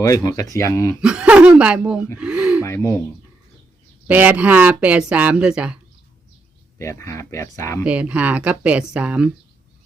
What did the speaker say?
ยหัวกระเทียง บ่ายโมง บ่ายโมง 85 83เด้อจ้ะ 85 83 85กับ83